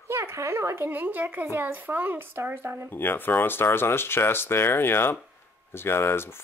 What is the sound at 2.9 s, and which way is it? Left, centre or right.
Speech, left.